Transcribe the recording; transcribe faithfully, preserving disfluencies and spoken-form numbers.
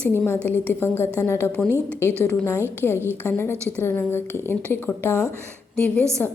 ಸಿನಿಮಾದಲ್ಲಿ ದಿವಂಗತ ನಟ ಪುನೀತ್ ಎದುರು ನಾಯಕಿಯಾಗಿ ಕನ್ನಡ ಚಿತ್ರರಂಗಕ್ಕೆ ಎಂಟ್ರಿ ಕೊಟ್ಟ ದಿವ್ಯಾ.